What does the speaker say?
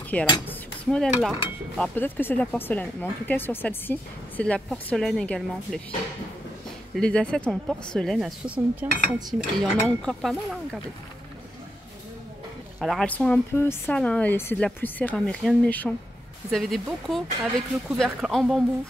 Ok, alors sur ce modèle-là, alors peut-être que c'est de la porcelaine, mais en tout cas sur celle-ci, c'est de la porcelaine également, les filles. Les assiettes en porcelaine à 75 centimes. Et il y en a encore pas mal, hein, regardez. Alors elles sont un peu sales, hein, et c'est de la poussière, hein, mais rien de méchant. Vous avez des bocaux avec le couvercle en bambou.